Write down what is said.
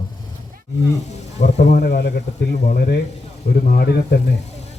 ഈ വർത്തമാന കാലഘട്ടത്തിൽ വളരെ ഒരു നാടിനെ തന്നെ.